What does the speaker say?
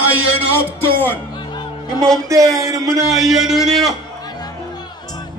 Hear no uptown. I'm up there and I'm not hear no, you know.